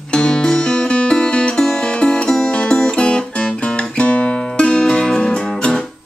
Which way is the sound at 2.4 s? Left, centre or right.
Centre.